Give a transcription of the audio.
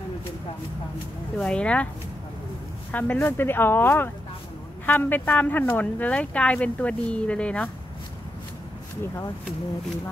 สวยนะ ทำเป็นเรื่องตัวดีอ๋อ ทำไปตามถนนเลยกลายเป็นตัวดีไปเลยเนาะ พี่เขาฝีมือดีมาก